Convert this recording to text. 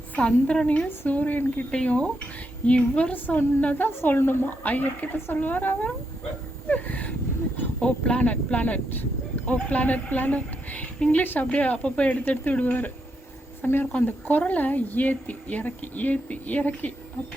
சந்திரனையும் சூரியன்கிட்டையும் இவர் சொன்னதான் சொல்லணுமா? ஐயர்கிட்ட சொல்லுவார் அவர். Oh planet planet, oh planet planet. English அப்படியே அப்பப்போ எடுத்து எடுத்து விடுவார். செம்மையாக இருக்கும். அந்த குரலை ஏற்றி இறக்கி ஏற்றி இறக்கி.